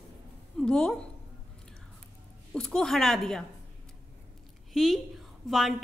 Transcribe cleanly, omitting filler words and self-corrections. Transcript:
वो उसको हरा दिया। He won.